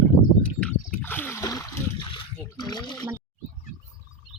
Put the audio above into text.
มัน